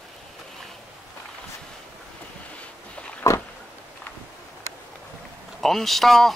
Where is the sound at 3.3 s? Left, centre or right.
Left.